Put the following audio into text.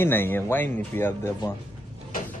ନାଇଁ, ୱାଇନ୍ ନି ପିଆର ଦେବ।